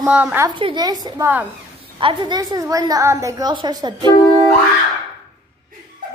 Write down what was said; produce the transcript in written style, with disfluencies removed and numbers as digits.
Mom, after this is when the girl starts to.